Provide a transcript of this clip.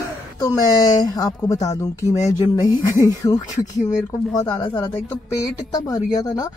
तो मैं आपको बता दूं कि मैं जिम नहीं गई हूँ क्योंकि मेरे को बहुत आलस आ रहा था। एक तो पेट इतना भर गया था ना।